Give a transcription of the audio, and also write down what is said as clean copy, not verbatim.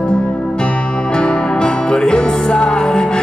But inside.